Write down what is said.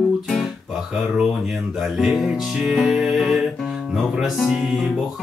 Похоронен далече, но в России Бог.